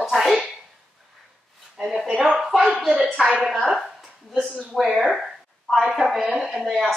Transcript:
Tight. And if they don't quite get it tight enough, this is where I come in and they ask.